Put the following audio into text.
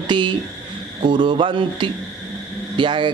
कुर्वन्ति।